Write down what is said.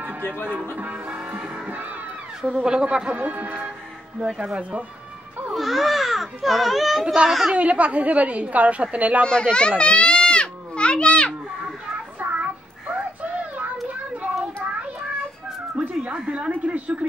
সোনুগুলোকে পাঠাবো, 9টা বাজবো। একটু তাড়াতাড়ি হইলে পাঠাইতে পারি কারোর সাথে, নাইলে আমার যাইতে লাগে। मुझे याद दिलाने के लिए शुक्रिया।